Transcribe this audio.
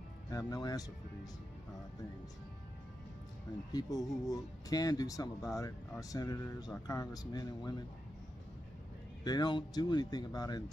I have no answer for these things. And people who can do something about it, our senators, our congressmen and women, they don't do anything about it.